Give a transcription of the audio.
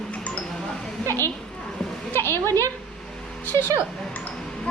จ๊ะเอ๋ จ๊ะเอ๋วันเนี้ย ชู้